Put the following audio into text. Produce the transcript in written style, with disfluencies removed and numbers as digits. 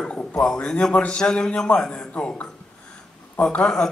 Упал, и не обращали внимания долго, пока.